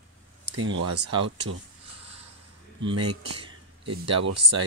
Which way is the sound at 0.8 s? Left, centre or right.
Right.